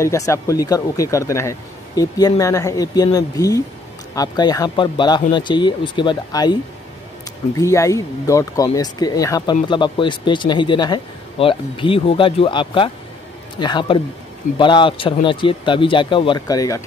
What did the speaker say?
तरीका से आपको लिखकर ओके कर देना है। APN में आना है, APN में भी आपका यहाँ पर बड़ा होना चाहिए। उसके बाद vi.com इसके यहाँ पर मतलब आपको स्पेस नहीं देना है और भी होगा जो आपका यहाँ पर बड़ा अक्षर होना चाहिए तभी जाकर वर्क करेगा।